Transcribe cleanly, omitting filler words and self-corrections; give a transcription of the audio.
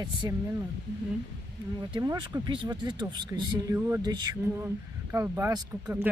5-7 минут. Вот, и можешь купить вот литовскую селедочку, колбаску какую-то.